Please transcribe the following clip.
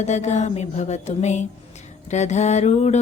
పదగామి భవతు మే. రథారూఢో.